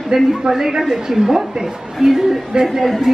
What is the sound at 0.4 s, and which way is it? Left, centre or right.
A woman's voice, centre.